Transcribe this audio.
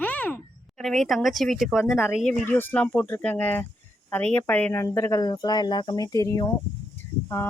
ஏற்கனவே தங்கச்சி வீட்டுக்கு வந்து நிறைய வீடியோஸ்லாம் போட்டிருக்கேங்க. நிறைய பழைய நண்பர்களுக்கெலாம் எல்லாருக்குமே தெரியும்.